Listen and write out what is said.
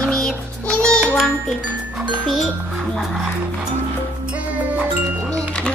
Ini ruang TV nih. Ini.